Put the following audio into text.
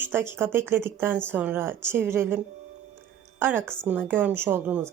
3 dakika bekledikten sonra çevirelim. Ara kısmına görmüş olduğunuz